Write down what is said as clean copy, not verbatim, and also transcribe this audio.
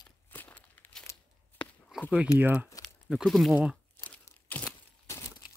Gucke hier. Ne, gucke mal.